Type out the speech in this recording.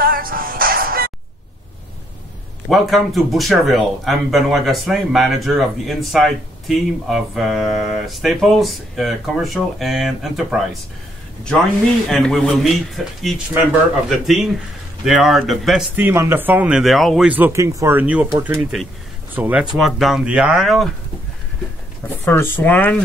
Welcome to Boucherville. I'm Benoit Gosselin, manager of the Inside team of Staples, Commercial and Enterprise. Join me and we will meet each member of the team. They are the best team on the phone and they're always looking for a new opportunity. So let's walk down the aisle. The first one.